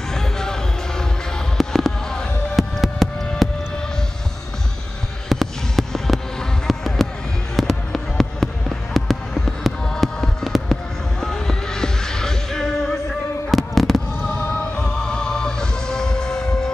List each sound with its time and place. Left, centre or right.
0.1 s music: centre
5.3 s fireworks: centre
15.0 s music: centre